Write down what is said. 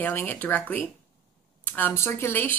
it directly. Circulation.